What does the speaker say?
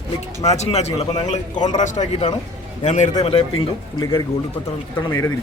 Like matching matching അല്ല. അപ്പോൾ ഞങ്ങൾ കോൺട്രാസ്റ്റ് ആക്കിയിട്ടാണ്. ഞാൻ നേരത്തെ മറ്റേ പിങ്കും പുള്ളിക്കാരി ഗോൾഡും. ഇപ്പോൾ ഇത്തവണ നേരെ തിരിച്ചു.